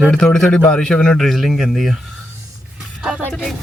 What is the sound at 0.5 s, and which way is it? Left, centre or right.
Speech, left.